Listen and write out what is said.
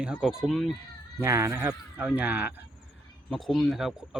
นี่เขาก็คลุมหญ้านะครับ เอาหญ้า มาคลุมนะครับเอา